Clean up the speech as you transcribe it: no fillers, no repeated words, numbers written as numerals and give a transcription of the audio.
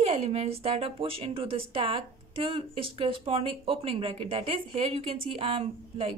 Elements that are pushed into the stack till its corresponding opening bracket. That is, here you can see I am like